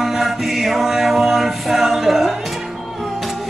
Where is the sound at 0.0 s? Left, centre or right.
Centre.